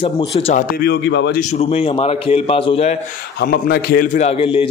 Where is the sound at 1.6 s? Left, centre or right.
Left.